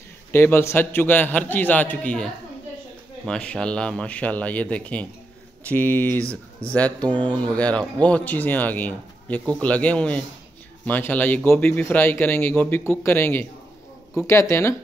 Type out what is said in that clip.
Table सज चुका है, हर चीज़ आ चुकी है माशाल्लाह माशाल्लाह। ये देखें चीज़, जैतून वगैरह बहुत चीज़ें आ गई हैं। ये कुक लगे हुए हैं माशाल्लाह। ये गोभी भी फ्राई करेंगे, गोभी कुक करेंगे, कुक कहते हैं ना।